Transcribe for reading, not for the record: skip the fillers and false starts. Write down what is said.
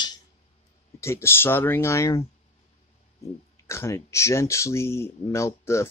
You take the soldering iron and kind of gently melt the